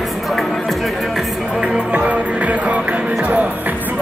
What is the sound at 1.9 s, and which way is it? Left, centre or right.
Music, right.